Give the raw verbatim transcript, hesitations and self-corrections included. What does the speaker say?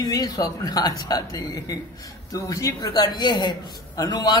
भी स्वप्न आ जाते हैं। तो उसी प्रकार ये है अनुमान।